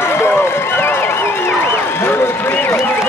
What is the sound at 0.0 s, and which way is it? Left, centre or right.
Run, left.